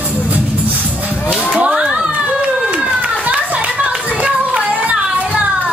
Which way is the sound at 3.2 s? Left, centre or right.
Right.